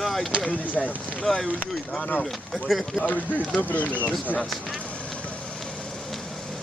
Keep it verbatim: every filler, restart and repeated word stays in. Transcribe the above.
No, I do. I will do it. No, I will do it. No, no. Problem. I will do it. No problem.